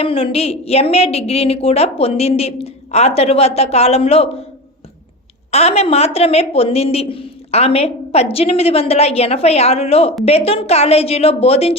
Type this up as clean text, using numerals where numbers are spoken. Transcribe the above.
నుండి ఎంఏ డిగ్రీని కూడా పొందింది. ఆ తరువాత కాలంలో ఆమె మాత్రమే పొందింది. ఆమె 1886లో బెతున్ కాలేజీలో బోధించ.